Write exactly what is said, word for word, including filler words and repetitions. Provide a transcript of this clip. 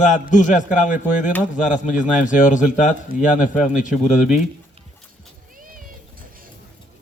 За дуже яскравий поєдинок. Зараз ми дізнаємося його результат. Я не впевнений, чи буде добій.